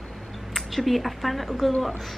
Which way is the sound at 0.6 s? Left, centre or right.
Centre.